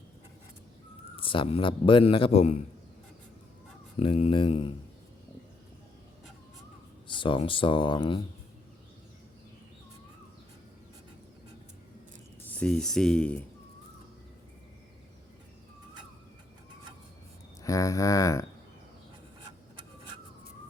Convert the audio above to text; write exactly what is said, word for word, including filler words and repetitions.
สำหรับเบิ้ลนะครับผม หนึ่ง หนึ่ง สอง สอง สี่ สี่ ห้า ห้า